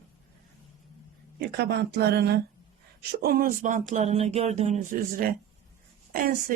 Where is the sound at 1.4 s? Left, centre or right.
Right.